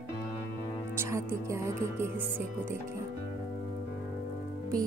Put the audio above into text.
छाती के आगे के हिस्से को देखें।